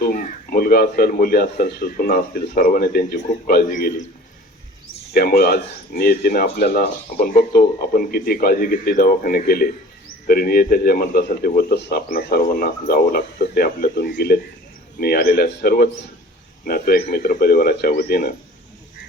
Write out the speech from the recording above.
मुलगा असेल, मुली असेल, सुना असतील, सर्वांनी त्यांची खूप काळजी केली. त्यामुळे आज नियतीनं आपल्याला, आपण बघतो, आपण किती काळजी घेतली, दवाखाने केले तरी नियतीच्या मनात असेल ते होतच. आपणा सर्वांना जावं लागतं. ते आपल्यातून गेलेत. मी आलेल्या सर्वच नातेवाईक मित्रपरिवाराच्या वतीनं.